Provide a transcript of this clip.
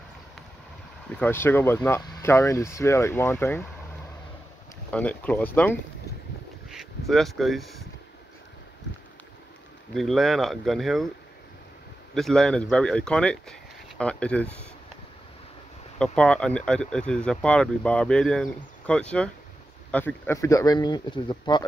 Because sugar was not carrying the sway like one thing, and it closed down. So yes guys, the lion at Gunhill, this lion is very iconic, and it is a part of the Barbadian culture. I forget what I mean. It is a part.